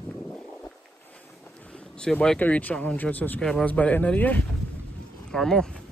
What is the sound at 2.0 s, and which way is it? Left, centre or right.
Speech, centre.